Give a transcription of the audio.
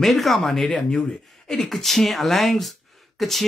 မေရိကမှာနေတဲ့အမျိုးတွေ အဲ့ဒီကချင် Alliance ကချင